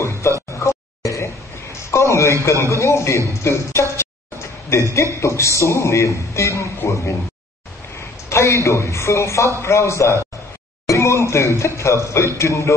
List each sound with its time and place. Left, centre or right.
0.2 s a sound: left
2.4 s a man's voice: left
8.3 s a man's voice: left